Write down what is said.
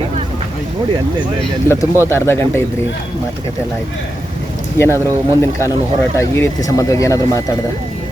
ನೋಡಿ, ಅಲ್ಲೇ ಅಲ್ಲೇ ಅಲ್ಲೇ. ಇಲ್ಲ, ತುಂಬ ಹೊತ್ತು, ಅರ್ಧ ಗಂಟೆ ಇದ್ರಿ, ಮಾತುಕತೆ ಎಲ್ಲ ಆಯಿತು. ಏನಾದರೂ ಮುಂದಿನ ಕಾನೂನು ಹೋರಾಟ ಈ ರೀತಿ ಸಂಬಂಧವಾಗಿ ಏನಾದರೂ ಮಾತಾಡಿದ್ರೆ?